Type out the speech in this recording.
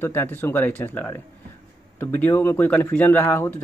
तो 33 ओम का रेजिस्टेंस लगा दें। तो वीडियो में कोई कन्फ्यूजन रहा हो तो।